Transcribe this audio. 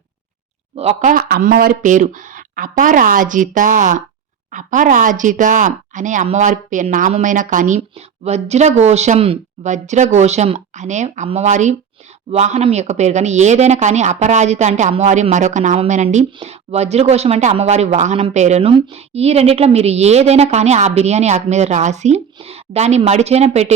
ఒక అమ్మవారి పేరు అపరాజిత. అపరాజిత అనే అమ్మవారి నామమైన కానీ, వజ్రఘోషం అనే అమ్మవారి వాహనం యొక్క పేరు కానీ ఏదైనా కానీ, అపరాజిత అంటే అమ్మవారి మరొక నామమేనండి. వజ్రఘోషం అంటే అమ్మవారి వాహనం పేరును. ఈ రెండిట్లో మీరు ఏదైనా కానీ ఆ బిర్యానీ ఆకు మీద రాసి దాన్ని మడిచైన పెట్టి.